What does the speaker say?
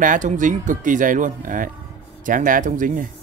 Đá chống dính cực kỳ dày luôn. Đấy, tráng đá chống dính này.